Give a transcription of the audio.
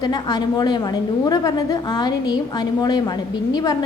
തന്നെ അനുമോളെയുമാണ്. നൂറ് പറഞ്ഞത് ആര്യനെയും അനുമോളെയുമാണ്. ബിന്നി പറഞ്ഞത്